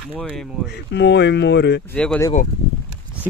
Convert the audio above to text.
मोय मोय. मोय मोर. देखो देखो.